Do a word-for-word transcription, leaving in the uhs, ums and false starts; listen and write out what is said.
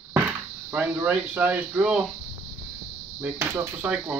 Find the right size drill, make yourself a cyclone.